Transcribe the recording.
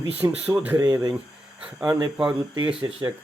800 гривень, а не пару тисяч, як.